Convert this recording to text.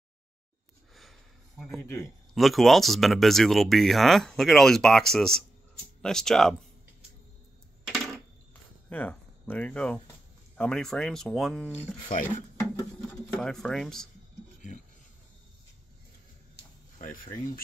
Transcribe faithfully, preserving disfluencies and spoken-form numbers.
What are you doing? Look who else has been a busy little bee, huh? Look at all these boxes. Nice job. Yeah, there you go. How many frames? One, Five. five frames? Yeah. Five frames.